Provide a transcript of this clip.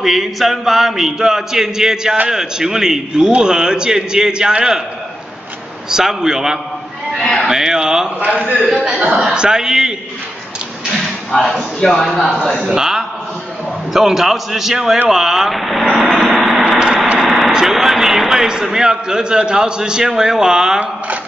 瓶、蒸发皿都要间接加热，请问你如何间接加热？35有吗？没有。34。31。啊？用陶瓷纤维网。请问你为什么要隔着陶瓷纤维网？